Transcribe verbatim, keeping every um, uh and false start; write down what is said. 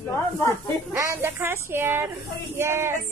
And the cashier. Yes.